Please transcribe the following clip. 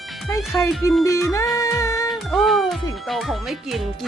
ให้ใครกินดีนะ โอ้สิงโตคงไม่กิน